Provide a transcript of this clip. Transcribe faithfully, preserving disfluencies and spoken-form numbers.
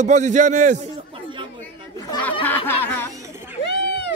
Posiciones.